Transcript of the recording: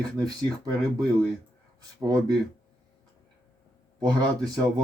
Їх не всіх перебили в спробі погратися в.